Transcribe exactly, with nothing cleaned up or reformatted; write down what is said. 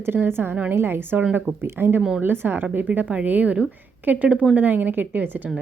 വെച്ചിരുന്നൊരു സാധനമാണ് ഈ ലൈസോളിന്റെ കുപ്പി. അതിന്റെ മുകളിൽ സാറ ബേബിയുടെ പഴയ ഒരു കെട്ടെടുപ്പ് കൊണ്ട് ഞാൻ ഇങ്ങനെ കെട്ടി വെച്ചിട്ടുണ്ട്.